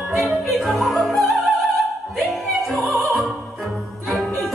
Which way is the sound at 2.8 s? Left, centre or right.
Centre.